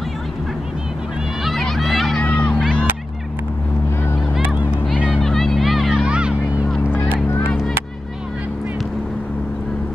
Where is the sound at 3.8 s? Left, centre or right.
Left.